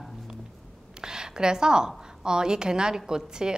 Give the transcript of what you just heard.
그래서 이 개나리꽃이